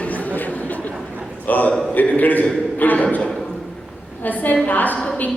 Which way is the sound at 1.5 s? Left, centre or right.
Left.